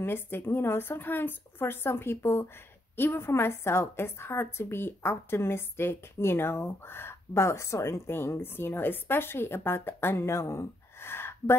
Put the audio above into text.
You know, sometimes for some people, even for myself, it's hard to be optimistic, you know, about certain things, you know, especially about the unknown. But